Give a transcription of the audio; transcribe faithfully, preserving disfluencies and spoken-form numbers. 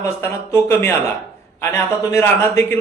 बसताना तो कमी आला आणि आता तुम्ही रानात देखील.